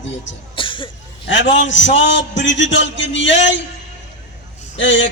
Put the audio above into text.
দিয়েছে এবং সব বিরোধী দলকে নিয়েই এই।